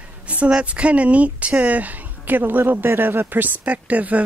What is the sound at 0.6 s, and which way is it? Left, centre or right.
A woman's voice, right.